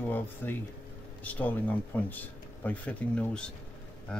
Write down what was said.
Of the stalling on points by fitting those.